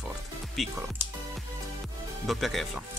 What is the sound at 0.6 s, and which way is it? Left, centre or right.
Speech, centre.